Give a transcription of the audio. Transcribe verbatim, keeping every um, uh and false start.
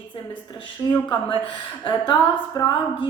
Цими страшилками. Е, Та справді.